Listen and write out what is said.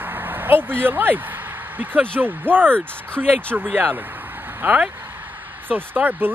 over your life because your words create your reality. All right? So start believing.